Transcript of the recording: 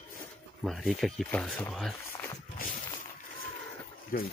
Marica, aquí pasó algo.